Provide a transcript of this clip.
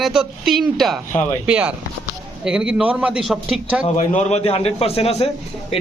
তো তিনটা হ্যাঁ ভাই। পেয়ার, এখানে কি নরমাদি সব ঠিকঠাক? হ্যাঁ ভাই, নরমাদি 100% আছে।